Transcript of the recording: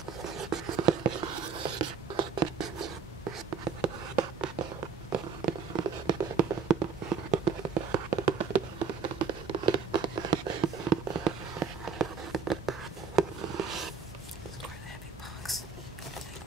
It's quite a heavy box.